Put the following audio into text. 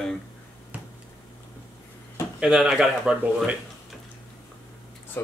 And then I gotta have Red Bull, right? So.